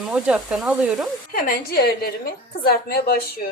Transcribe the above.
Ocaktan alıyorum. Hemen ciğerlerimi kızartmaya başlıyorum.